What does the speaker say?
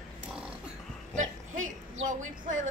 But hey, while we play,